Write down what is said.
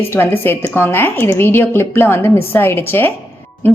வந்து சேர்த்துக்கோங்க. இது வீடியோ கிளிப்பில் வந்து மிஸ் ஆயிடுச்சு.